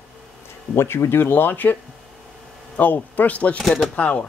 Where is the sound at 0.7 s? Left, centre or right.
Left.